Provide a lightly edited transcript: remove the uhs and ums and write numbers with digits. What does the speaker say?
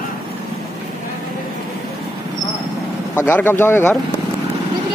और घर कब जाओगे घर?